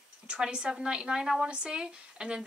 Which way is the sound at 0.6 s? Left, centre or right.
Centre.